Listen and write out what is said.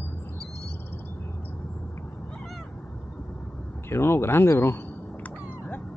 Quiero uno grande, bro.